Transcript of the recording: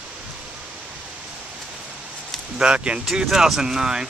Back in 2009.